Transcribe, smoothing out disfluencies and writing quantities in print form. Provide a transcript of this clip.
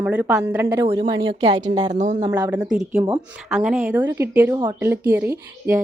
നമ്മളൊരു 12:30 1 മണിയൊക്കെ ആയിട്ടുണ്ടായിരുന്നു നമ്മൾ അവിടെ നിന്ന് തിരിക്കുമ്പോൾ. അങ്ങനെ ഏതോ ഒരു കിട്ടിയൊരു ഹോട്ടലിൽ കയറി.